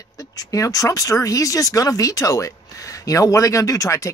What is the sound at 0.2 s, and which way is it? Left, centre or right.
Speech, left.